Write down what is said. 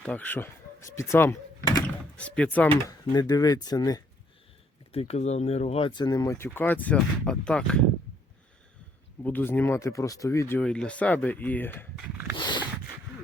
Так що спецам не дивитися, не, як ти казав, не ругатися, не матюкатися, а так буду знімати просто відео і для себе, і.